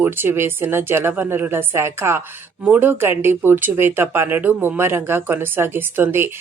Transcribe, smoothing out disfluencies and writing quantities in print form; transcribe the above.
పూడ్చివేసిన జలవనరుల శాఖ మూడో గండి పూడ్చివేత పనులు ముమ్మరంగా కొనసాగిస్తుంది.